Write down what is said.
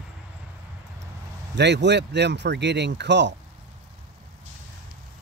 They whipped them for getting caught.